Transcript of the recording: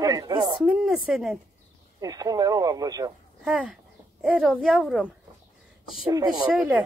İsmin ne senin? İsmim Erol ablacığım. He, Erol yavrum. Şimdi Efendim şöyle.